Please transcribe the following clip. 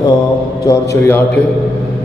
4 6 8.